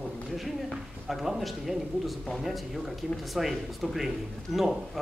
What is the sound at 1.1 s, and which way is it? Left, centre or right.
Speech, centre.